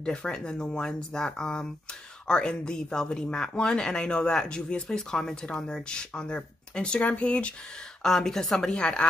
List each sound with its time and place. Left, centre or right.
0.0 s speech: centre
8.0 s speech: centre